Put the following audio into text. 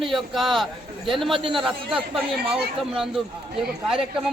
యొక్క జన్మదిన రథసప్తమి మహోత్సవం నందు ఈ యొక్క కార్యక్రమం.